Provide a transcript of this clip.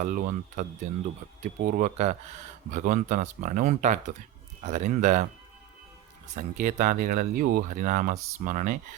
ಸಲ್ಲುವಂಥದ್ದೆಂದು ಭಕ್ತಿಪೂರ್ವಕ ಭಗವಂತನ ಸ್ಮರಣೆ ಉಂಟಾಗ್ತದೆ. ಅದರಿಂದ ಸಂಕೇತಾದಿಗಳಲ್ಲಿಯೂ ಹರಿನಾಮ ಸ್ಮರಣೆ.